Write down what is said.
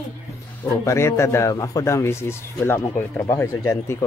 Oh, pareta dam. Ako dam is wala man ko trabaho, estudyante ko.